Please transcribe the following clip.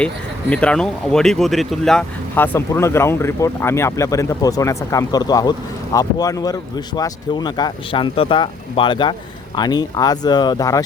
मित्रांनो, वडीगोद्रीतला हा संपूर्ण ग्राउंड रिपोर्ट आम्ही आपल्यापर्यंत पोहोचवण्याचं काम करतो आहोत. अफवांवर विश्वास ठेवू नका, शांतता बाळगा आणि आज धाराशिव.